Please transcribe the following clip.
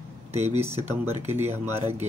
23 सितंबर के लिए हमारा।